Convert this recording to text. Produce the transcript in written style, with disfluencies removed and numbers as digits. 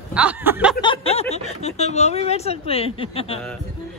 वो भी बैठ सकते हैं।